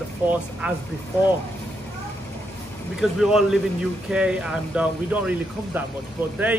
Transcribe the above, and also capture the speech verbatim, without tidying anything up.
Force as before, because we all live in U K and uh, we don't really come that much. But there.